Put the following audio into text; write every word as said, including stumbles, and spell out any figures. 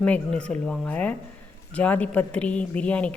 நட்மெக்னு சொல்லுவாங்க. ஜாதி பத்திரி பிரியாணிக்கு.